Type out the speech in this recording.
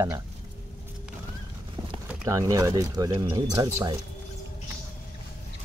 ना टांगने वाले झोले में नहीं भर पाए।